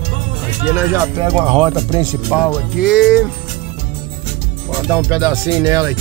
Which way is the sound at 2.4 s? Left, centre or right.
Centre.